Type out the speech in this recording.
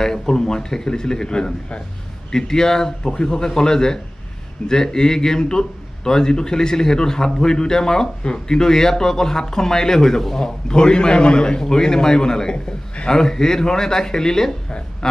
তাই অকল মুৱাই থাই খেলিছিলে, সেইটোৱে জানে। তেতিয়া প্ৰশিক্ষকে ক'লে যে এই গেমটোত তই যিটো খেলিছিলি সেইটোত হাত ভৰি দুয়োটাই মাৰ, কিন্তু ইয়াত তই অকল হাতখন মাৰিলেই হৈ যাব, ভৰি মাৰিব নালাগে, ভৰি মাৰিব নালাগে। আৰু সেই ধৰণে তাই খেলিলে।